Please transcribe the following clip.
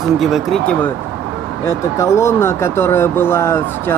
Лозунги выкрикивают. Это колонна, которая была сейчас.